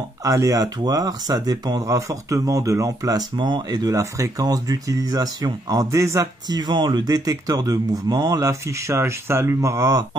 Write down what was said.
aléatoire, ça dépendra fortement de l'emplacement et de la fréquence d'utilisation. En désactivant le détecteur de mouvement, l'affichage s'allumera.